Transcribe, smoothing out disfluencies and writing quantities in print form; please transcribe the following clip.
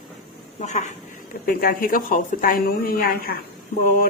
เนาะค่ะก็เป็นการเฮ็ดกับข้าวสไตล์หนูง่ายๆค่ะบ่